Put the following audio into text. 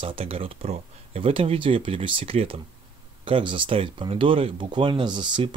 Сад Огород Про. И в этом видео я поделюсь секретом, как заставить помидоры буквально засыпать.